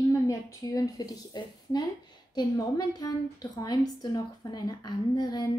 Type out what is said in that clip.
Immer mehr Türen für dich öffnen, denn momentan träumst du noch von einer anderen.